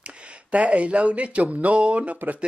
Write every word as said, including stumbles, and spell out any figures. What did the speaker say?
តែឥឡូវនេះចំណូលប្រទេស។